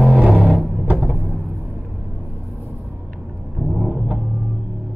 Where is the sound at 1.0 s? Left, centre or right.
Centre.